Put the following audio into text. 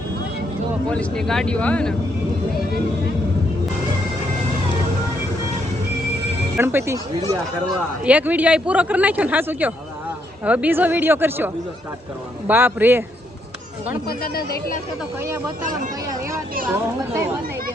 જો પોલીસની ગાડીઓ આવે ને. ગણપતિ. વિડિયા કરવા. એક વિડીયો અહીં પૂરો કરી નાખ્યો ને, હાસુ કયો? હવે બીજો વિડીયો કરશો? બીજો સ્ટાર્ટ કરવાનો. બાપ રે. ગણપત દાદા એટલા છે તો કયા બતાવવા ને કયા રેવા દેવા, બધાય બતાવી.